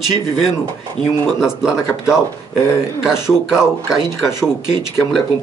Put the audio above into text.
Vivendo lá na capital, carrinho de cachorro quente, que a mulher